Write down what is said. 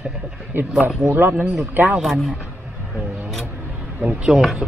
หยุดบ่อยโอ้รอบนั้นหยุด9 วันอะ มันช่วง